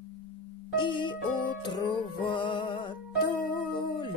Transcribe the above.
Io ho trovato.